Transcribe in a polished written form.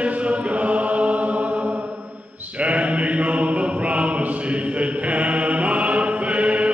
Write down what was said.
Of God, standing on the promises that cannot fail.